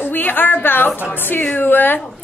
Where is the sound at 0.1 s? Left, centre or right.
Left.